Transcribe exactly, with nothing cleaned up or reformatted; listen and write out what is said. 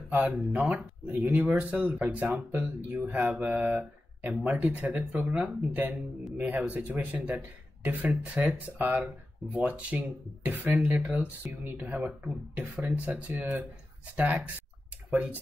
are not universal. For example, you have a, a multi-threaded program, then you may have a situation that different threads are watching different literals. You need to have a two different such uh, stacks for each.